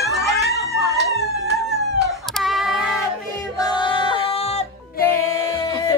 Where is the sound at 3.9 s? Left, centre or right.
Left.